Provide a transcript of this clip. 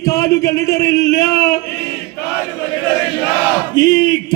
കാലുകൾ ഇടറില്ല, ഈ.